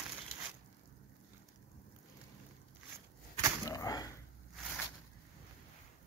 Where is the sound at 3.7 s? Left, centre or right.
Centre.